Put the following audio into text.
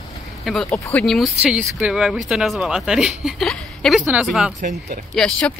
Nebo obchodnímu středisku, nebo jak bych to nazvala tady. Jak bys to nazval? Shopping center. Jo, shopping.